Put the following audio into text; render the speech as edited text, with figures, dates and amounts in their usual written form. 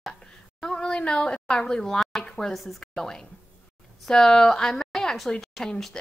I don't really know if I really like where this is going. So I may actually change